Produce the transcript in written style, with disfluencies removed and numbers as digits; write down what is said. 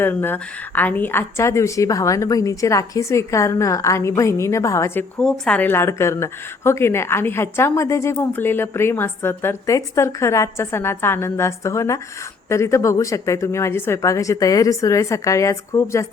करणं आणि आजच्या दिवशी भावानं बहिणीची राखी स्वीकारणं आणि बहिणीनं भावाचे खूप सारे लाड करणं, हो की नाही? आणि ह्याच्यामध्ये जे गुंफलेलं प्रेम असतं, तर तेच तर खरं आजच्या सणाचा आनंद असतो, हो ना? तर इथं बघू शकताय तुम्ही, माझी स्वयंपाकाची तयारी सुरू आहे. सकाळी आज खूप जास्त.